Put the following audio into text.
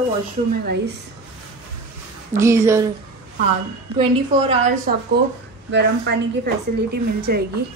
Washroom है guys, geyser. हाँ, 24 hours आपको गर्म पानी की फैसिलिटी मिल जाएगी।